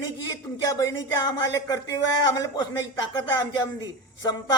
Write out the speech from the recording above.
तुमच्या बहिणीच्या आम्हाला कर्तव्य आहे, आम्हाला पोचण्याची ताकद आहे आमच्यामध्ये क्षमता.